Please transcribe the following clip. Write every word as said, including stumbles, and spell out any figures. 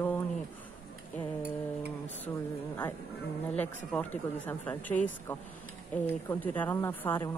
Eh, sul, nell'ex portico di San Francesco, e continueranno a fare un